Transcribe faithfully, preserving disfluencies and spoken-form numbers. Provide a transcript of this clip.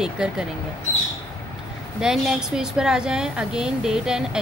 देखकर करेंगे। Then next page पर आ जाएं, again date and.